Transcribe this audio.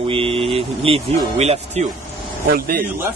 We leave you, we left you all day.